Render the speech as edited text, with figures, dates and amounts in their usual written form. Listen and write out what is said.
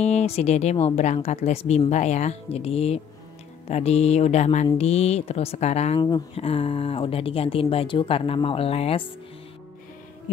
Si Dede mau berangkat les bimba ya. Jadi tadi udah mandi, terus sekarang udah digantiin baju karena mau les.